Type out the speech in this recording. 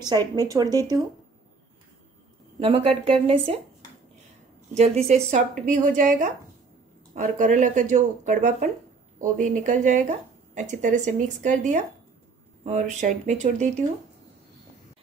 Side में छोड़ देती हूँ। नमक ऐड करने से जल्दी से सॉफ्ट भी हो जाएगा और करेला का जो कड़वापन वो भी निकल जाएगा। अच्छी तरह से मिक्स कर दिया और साइड में छोड़ देती हूँ।